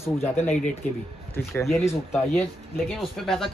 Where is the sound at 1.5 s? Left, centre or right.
Centre.